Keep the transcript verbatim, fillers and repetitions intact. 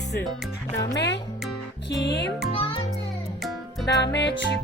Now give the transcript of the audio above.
그 다음에 김, 그 다음에.